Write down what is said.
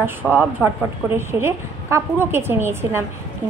সব ঝটপট করে সেরে কাপড়ও কেচে নিয়েছিলাম।